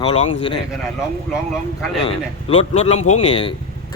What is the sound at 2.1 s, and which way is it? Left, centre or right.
Speech, left.